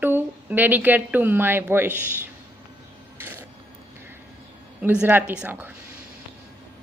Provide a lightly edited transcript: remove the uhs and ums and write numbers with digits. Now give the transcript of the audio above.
To dedicate to my voice, Gujarati song.